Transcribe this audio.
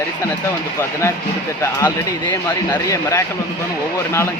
தரிசனத்தை வந்து பார்த்தீங்கன்னா கொடுத்துட்டேன். ஆல்ரெடி இதே மாதிரி நிறைய மிராக்கள் வந்து பார்த்தீங்கன்னா ஒவ்வொரு நாளும்.